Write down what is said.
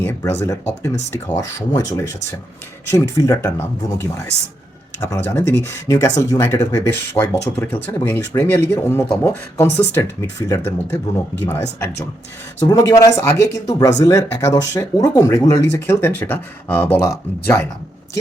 ব্রাজিলের অপটিমিস্টিক হওয়ার সময় চলে এসেছে। সেই মিডফিল্ডারটার নাম ব্রুনো গিমারায়েস। আপনারা জানেন তিনি নিউক্যাসল ইউনাইটেডের হয়ে বেশ কয়েক বছর ধরে খেলছেন এবং ইংলিশ প্রিমিয়ার লিগের অন্যতম কনসিস্টেন্ট মিডফিল্ডারদের মধ্যে ব্রুনো গিমারায়েস একজন। সো ব্রুনো গিমারায়েস আগে কিন্তু ব্রাজিলের একাদশে ওরকম রেগুলারলি যে খেলতেন সেটা বলা যায় না।